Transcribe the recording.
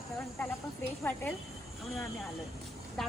त्याला पण फ्रेश वाटेल म्हणून आम्ही आलोय.